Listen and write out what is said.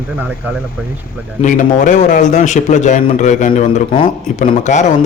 நாளைக்கு காலையில் போய் ஷிப்பில் ஜாயின். இன்றைக்கி நம்ம ஒரே ஒரு ஆள் தான் ஷிப்பில் ஜாயின் பண்ணுறதுக்காண்டி வந்திருக்கோம். இப்போ நம்ம காரை வந்து